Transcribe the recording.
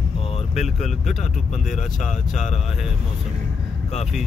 और बिल्कुल घटाटोप अंधेरा छा रहा है, मौसम काफ़ी।